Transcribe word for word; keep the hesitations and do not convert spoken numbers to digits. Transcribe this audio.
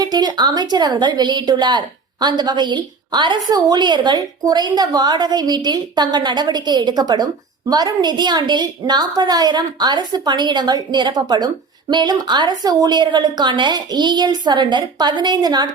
பட்ஜெட்டில் அமைச்சர் அவர்கள் வெளியிட்டுள்ளார். அந்த வகையில் அரசு ஊழியர்கள் குறைந்த வாடகை வீட்டில் தங்க நடவடிக்கை எடுக்கப்படும். வரும் நிதியாண்டில் நாற்பதாயிரம் அரசு பணியிடங்கள் நிரப்பப்படும். மேலும் அரசு ஊழியர்களுக்கான இஎல் சரண்டர் பதினைந்து நாட்கள்.